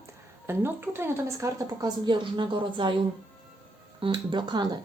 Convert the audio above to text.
No tutaj natomiast karta pokazuje różnego rodzaju blokady.